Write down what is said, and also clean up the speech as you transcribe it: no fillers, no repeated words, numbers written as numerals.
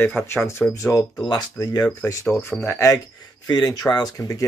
They've had a chance to absorb the last of the yolk they stored from their egg. Feeding trials can begin.